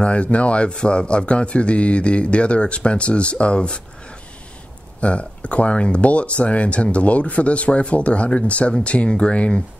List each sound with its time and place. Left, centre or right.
0.0 s a man's voice: left
5.0 s a man's voice: left